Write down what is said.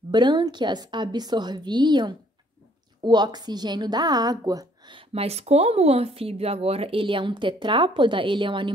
Brânquias absorviam o oxigênio da água. Mas como o anfíbio agora ele é um tetrápoda, ele é um